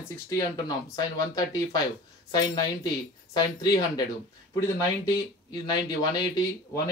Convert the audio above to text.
60 అంటున్నాం, sine 135, sine 90, sine 300. ఇప్పుడు ఇది 90, ఇది 90, 180, 1.